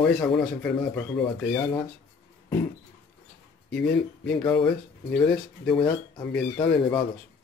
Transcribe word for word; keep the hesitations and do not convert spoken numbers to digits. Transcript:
Veis, algunas enfermedades, por ejemplo, bacterianas. Y bien, bien claro es, niveles de humedad ambiental elevados.